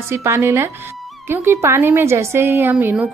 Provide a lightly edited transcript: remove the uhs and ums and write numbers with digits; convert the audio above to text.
ही पानी लें, क्योंकि पानी में जैसे ही हम इनो।